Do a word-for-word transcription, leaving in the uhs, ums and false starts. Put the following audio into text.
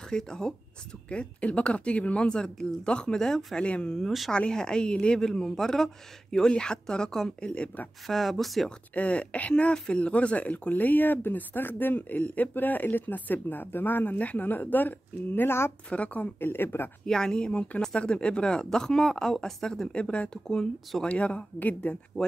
خيط اهو ستوكات. البكرة بتيجي بالمنظر الضخم ده، وفعليا مش عليها اي label من بره يقول لي حتى رقم الابره. فبصي يا أختي، إحنا في الغرزه الكلية بنستخدم الابره اللي تناسبنا، بمعنى ان إحنا نقدر نلعب في رقم الابره، يعني ممكن استخدم ابره ضخمة أو استخدم ابره تكون صغيرة جدا.